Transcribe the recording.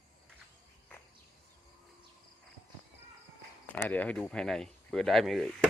เดี๋ยวให้ดูภายใน เปิดได้ไหมเอ่ย